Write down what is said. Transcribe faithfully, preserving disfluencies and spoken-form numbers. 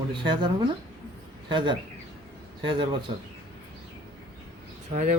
ছয় হাজার হবে না? ছয় হাজার, ছয় হাজার বছর। ছয় হাজার।